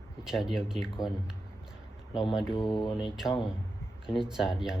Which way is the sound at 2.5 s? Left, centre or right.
Centre.